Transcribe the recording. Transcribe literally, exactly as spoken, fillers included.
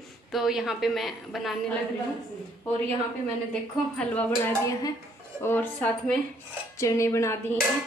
तो यहाँ पे मैं बनाने लग रही हूँ। और यहाँ पे मैंने देखो हलवा बना दिया है और साथ में चने बना दिए हैं।